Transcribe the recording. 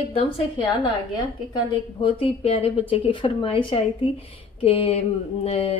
एकदम से ख्याल आ गया कि कल एक बहुत ही प्यारे बच्चे की फरमाइश आई थी कि।